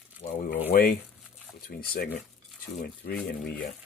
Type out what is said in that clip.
While we were away between segment 2 and 3, and we